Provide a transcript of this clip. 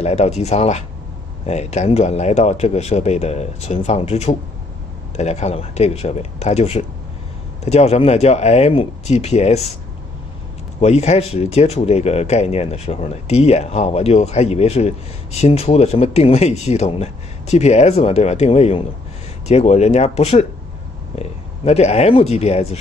来到机舱了，哎，辗转来到这个设备的存放之处。大家看了吗？这个设备它叫什么呢？叫 MGPS。我一开始接触这个概念的时候呢，第一眼哈，我就还以为是新出的什么定位系统呢，GPS 嘛，对吧？定位用的。结果人家不是，哎，那这 MGPS。